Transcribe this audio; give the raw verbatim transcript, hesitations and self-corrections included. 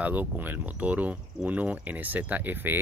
Con el motor uno N Z F.